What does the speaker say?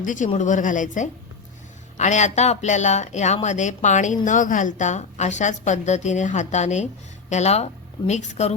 अगदी चिमूटभर घालायचं आहे. आणि आता आपल्याला यामध्ये पाणी न घालता अशाच पद्धतीने हाताने याला मिक्स करून.